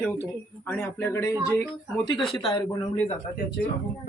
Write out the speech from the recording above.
ठेवतो आणि आपल्याकडे जे मोती कसे तयार बनवले जातात त्याचे आपण.